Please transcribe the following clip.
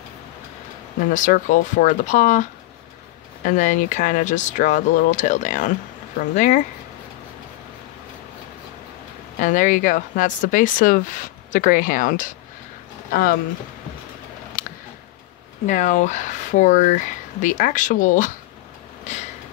And then the circle for the paw, and then you kind of just draw the little tail down from there. And there you go. That's the base of the greyhound. Now for the actual